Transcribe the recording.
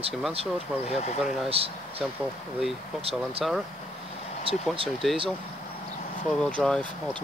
In Mansfield, where we have a very nice example of the Vauxhall Antara, 2.2 diesel, four-wheel drive, automatic.